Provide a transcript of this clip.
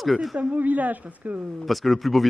C'est un beau village parce que... Parce que le plus beau village.